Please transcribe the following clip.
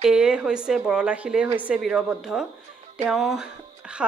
এয়ে হৈছে বৰলা শিলেই হৈছে বীৰভদ্ৰ। তেওঁ।